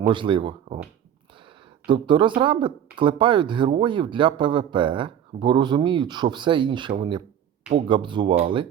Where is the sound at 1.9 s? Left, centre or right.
Right.